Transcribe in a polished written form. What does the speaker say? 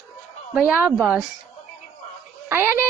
Bayabas. Ayan.